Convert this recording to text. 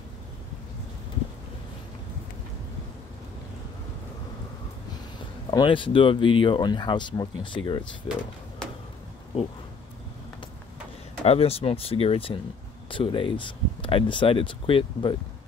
I wanted to do a video on how smoking cigarettes feel. Ooh. I haven't smoked cigarettes in 2 days. I decided to quit, but